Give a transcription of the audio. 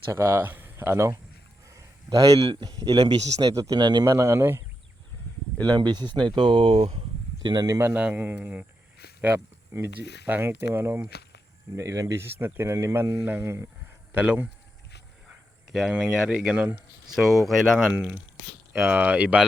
Tsaka ano, dahil ilang bisis na ito tinaniman ng ano eh. Ilang bisis na ito tinaniman ng, kaya medyo pangit yung ano, ilang bisis na tinaniman ng talong. Kaya ang nangyari ganon. So kailangan.